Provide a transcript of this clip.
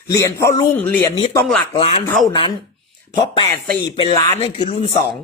เหรียญพ่อลุงเหรียญนี้ต้องหลักล้านเท่านั้น เพราะ84เป็นล้านนั่นคือรุ่น2